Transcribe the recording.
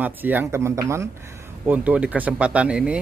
Selamat siang teman-teman. Untuk di kesempatan ini